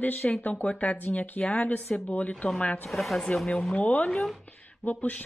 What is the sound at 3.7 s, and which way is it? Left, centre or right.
Speech, left.